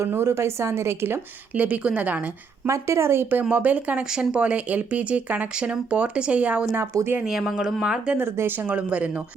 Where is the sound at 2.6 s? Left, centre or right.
Right; by 6.7 s centre.